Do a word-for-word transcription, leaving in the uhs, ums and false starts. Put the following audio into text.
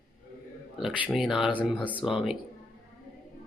Lakshmi Narasimhaswamy.